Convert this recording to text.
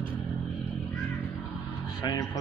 سائين.